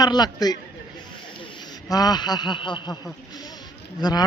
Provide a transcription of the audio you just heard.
लागतंय. हा हा हा हा हा हा. जरा.